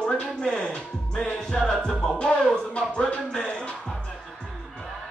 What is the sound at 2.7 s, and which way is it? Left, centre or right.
Speech, left.